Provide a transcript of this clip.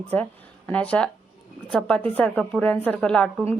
आणि अशा चपातीसारखं पुऱ्यांसारखं लाटून.